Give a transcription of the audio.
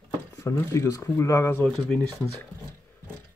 Vernünftiges Kugellager sollte wenigstens